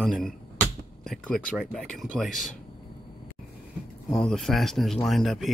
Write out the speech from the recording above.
And that clicks right back in place. All the fasteners lined up here.